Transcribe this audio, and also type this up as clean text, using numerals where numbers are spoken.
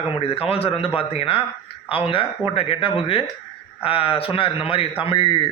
முடியுது. கமல் சார் வந்து பார்த்தீங்கன்னா அவங்க போட்ட கெட்டப்புக்கு சொன்னார், இந்த மாதிரி தமிழ்.